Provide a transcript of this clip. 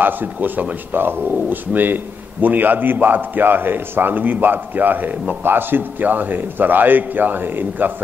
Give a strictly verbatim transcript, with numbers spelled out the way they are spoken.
मकासिद को समझता हो, उसमें बुनियादी बात क्या है, सानवी बात क्या है, मकासिद क्या है, ज़राए क्या हैं, इनका।